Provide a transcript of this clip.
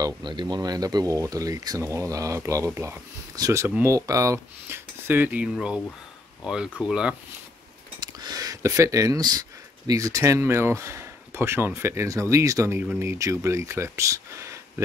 Out, and I didn't want to end up with water leaks and all of that, blah blah blah. So it's a Mocal 13 row oil cooler. The fittings, these are 10mm push on fittings. Now these don't even need Jubilee clips.